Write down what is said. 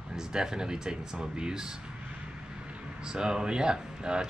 And it's definitely taking some abuse. So yeah,